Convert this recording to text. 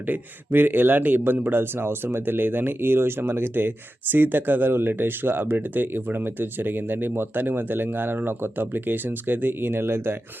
మీరు ఎలాంటి ఇబ్బంది పడాల్సిన అవసరం అయితే లేదని ఈ రోజున మనకైతే సీతక్క గారు లేటెస్ట్గా అప్డేట్ అయితే ఇవ్వడం అయితే జరిగిందండి. మొత్తానికి మన తెలంగాణలో ఉన్న కొత్త అప్లికేషన్స్కి అయితే ఈ నెల అయితే.